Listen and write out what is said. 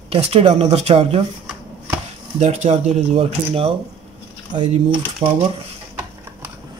Tested another charger. That charger is working now. I removed power.